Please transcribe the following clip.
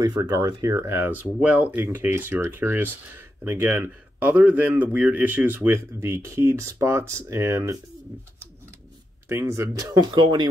For Garthe here as well, in case you are curious. And again, other than the weird issues with the keyed spots and things that don't go